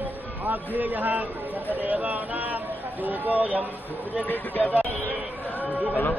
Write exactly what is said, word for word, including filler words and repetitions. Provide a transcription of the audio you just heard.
ఆగ్నేయః సర్వదేవానాం ధూపోయం.